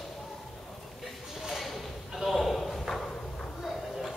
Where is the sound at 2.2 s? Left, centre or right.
Centre.